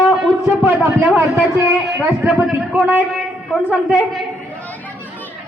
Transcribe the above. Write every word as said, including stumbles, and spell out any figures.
उच्च पद आपल्या भारताचे राष्ट्रपती कोण आहेत? कोण सांगते?